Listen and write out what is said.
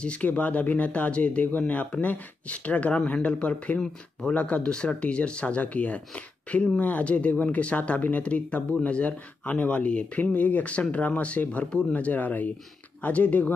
जिसके बाद अभिनेता अजय देवगन ने अपने इंस्टाग्राम हैंडल पर फिल्म भोला का दूसरा टीजर साझा किया है। फिल्म में अजय देवगन के साथ अभिनेत्री तब्बू नजर आने वाली है। फिल्म एक एक्शन ड्रामा से भरपूर नजर आ रही है। अजय देवगन।